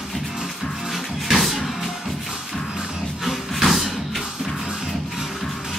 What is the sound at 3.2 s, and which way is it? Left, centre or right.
Music, centre.